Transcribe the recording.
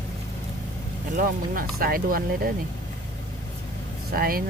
เดี๋ยวลองมึงเนาะสายด่วนเลยเด้อนี่ สาย